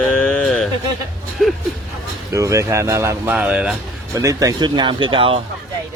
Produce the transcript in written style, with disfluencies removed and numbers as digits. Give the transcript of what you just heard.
อ ดูไหมคะ น่ารักมากเลยนะ วันนี้แต่งชุดงามคือเก่า ຂອບໃຈເ